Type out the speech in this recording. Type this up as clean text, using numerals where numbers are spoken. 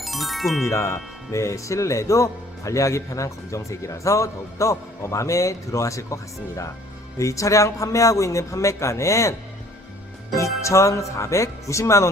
이쁩니다. 네, 실내도 관리하기 편한 검정색이라서 더욱더 마음에 들어 하실 것 같습니다. 네, 이 차량 판매하고 있는 판매가는 2,490만원.